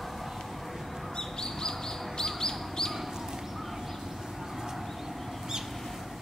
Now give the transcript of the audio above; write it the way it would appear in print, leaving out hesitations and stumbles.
(no speech)